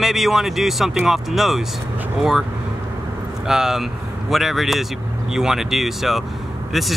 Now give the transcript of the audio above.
Maybe you want to do something off the nose or whatever it is you want to do. So this is